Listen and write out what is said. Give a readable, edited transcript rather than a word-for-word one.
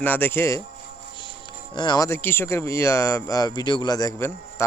না দেখে আমাদের কৃষকের ভিডিওগুলো দেখবেন।